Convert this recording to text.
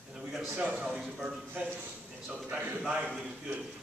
And then we got to sell it to all these emerging countries. And so the fact that they're buying it is good.